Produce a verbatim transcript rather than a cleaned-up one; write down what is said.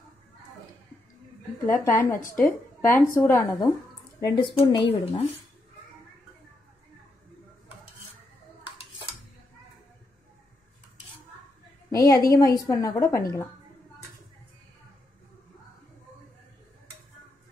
அடுப்பில் பேன் வச்சுட்டு பேன் சூடானதும் ரெண்டு ஸ்பூன் நெய் விடுங்க. நெய் அதிகமாக யூஸ் பண்ணால் கூட பண்ணிக்கலாம்.